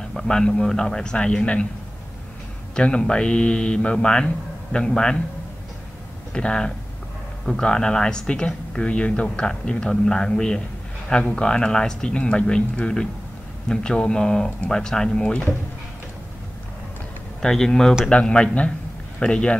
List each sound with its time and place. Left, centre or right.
0.1 s speech: centre
2.7 s speech: centre
6.3 s speech: centre
17.4 s speech: centre